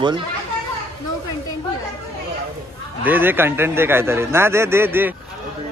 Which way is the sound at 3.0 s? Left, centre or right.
Centre.